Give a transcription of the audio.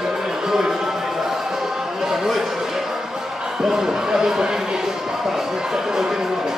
Nossa noite. Vamos trazer um pouquinho do passado, né? 89.